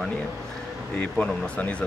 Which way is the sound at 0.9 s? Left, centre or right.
Centre.